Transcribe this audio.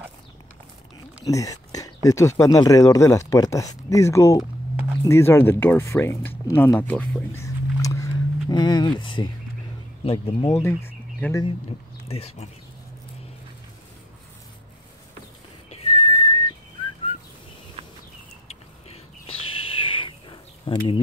Estos van alrededor de las puertas. These are the door frames. No, not door frames. And let's see. Like the moldings. Ya le di this one. And